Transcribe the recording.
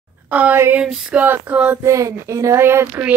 I am Scott Cawthon, and I have created.